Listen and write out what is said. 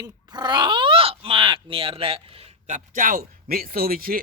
เพราะมากเนี่ยแหละกับเจ้ามิซูบิชิ